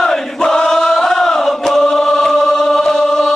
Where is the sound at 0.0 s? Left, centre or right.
Centre.